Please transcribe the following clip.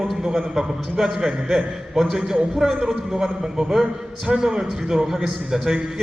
등록하는 방법 두 가지가 있는데 먼저 이제 오프라인으로 등록하는 방법을 설명을 드리도록 하겠습니다. 저희 이게.